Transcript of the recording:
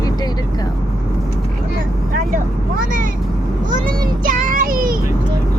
എടുക്കാം. 2, 3, 3 മിനിറ്റായി.